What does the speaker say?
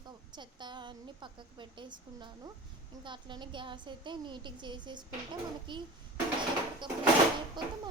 చెత్త అన్నీ పక్కకు పెట్టేసుకున్నాను. ఇంకా అట్లనే గ్యాస్ అయితే నీట్గా చేసేసుకుంటే మనకి ఎప్పటికప్పుడు అయిపోతే.